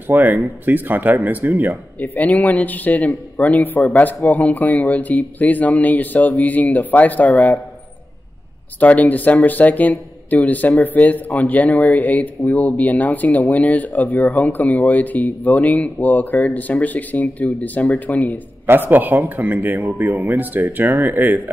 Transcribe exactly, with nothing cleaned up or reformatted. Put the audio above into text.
Playing, please contact Miz Nuno. If anyone interested in running for basketball homecoming royalty, please nominate yourself using the five star app starting December second through December fifth. On January eighth, we will be announcing the winners of your homecoming royalty. Voting will occur December sixteenth through December twentieth. Basketball homecoming game will be on Wednesday, January eighth.